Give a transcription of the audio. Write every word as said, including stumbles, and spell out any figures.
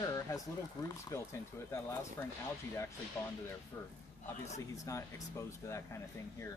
Has little grooves built into it that allows for an algae to actually bond to their fur. Obviously, he's not exposed to that kind of thing here.